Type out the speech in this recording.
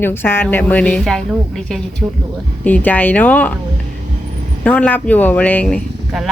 ยกซานแหละมื้อนี้ ดีใจลูก ดีใจที่สุดลูกเอ้ย ดีใจเนาะ โดย นอนหลับอยู่บ่มื้อแลงนี่ ก็หล